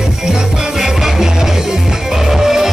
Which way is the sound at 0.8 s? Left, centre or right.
Centre.